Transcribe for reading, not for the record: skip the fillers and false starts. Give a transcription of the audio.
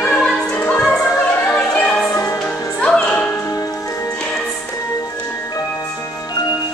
Little ones, Dakota, Zoe, and Ellie, dance. Zoe, dance.